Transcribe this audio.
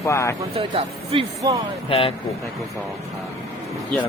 Fire สปอนเซอร์จาก Free Fire แทกุแทกุซอค่ะเฮีย